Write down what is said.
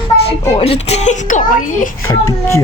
കടിക്കുക.